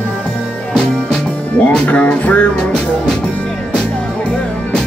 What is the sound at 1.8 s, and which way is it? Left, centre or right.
Music, left.